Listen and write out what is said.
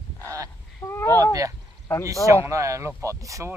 Paub tias ib xyoos no luag pom tib xub.